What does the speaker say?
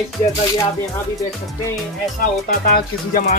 जैसा कि आप यहाँ भी देख सकते हैं, ऐसा होता था किसी जमाने।